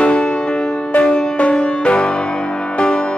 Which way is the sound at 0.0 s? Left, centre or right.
Left.